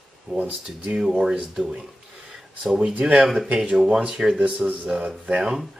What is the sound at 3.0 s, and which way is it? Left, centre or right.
Speech, right.